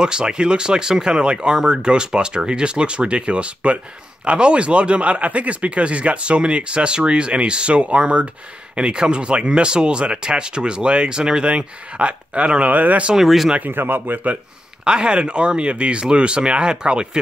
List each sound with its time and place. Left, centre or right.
0.0 s speech: centre
13.1 s speech: centre
13.6 s speech: right
14.9 s speech: centre